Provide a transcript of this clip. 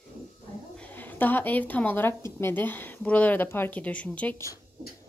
Daha ev tam olarak bitmedi. Buralara da parke döşenecek.